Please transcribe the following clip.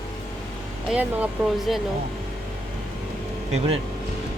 Ayan, mga frozen, no? Favorite.